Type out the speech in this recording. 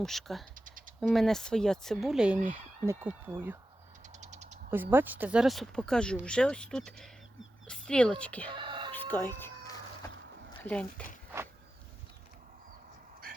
Мушка. У мене своя цибуля, я не купую. Ось бачите, зараз от покажу. Вже ось тут стрілочки пускають. Гляньте.